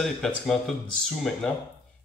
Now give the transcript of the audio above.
Est pratiquement tout dissous maintenant.